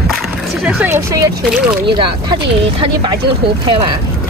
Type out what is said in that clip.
其实摄影师也挺不容易的，他得把镜头拍完。